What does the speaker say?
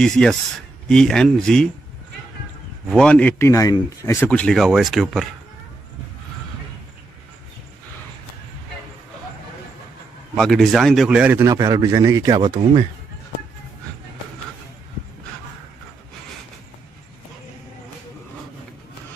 ENG 189 ऐसे कुछ लिखा हुआ है इसके ऊपर। बाकी डिज़ाइन देख लो यार, इतना प्यारा डिज़ाइन है कि क्या बताऊँ मैं।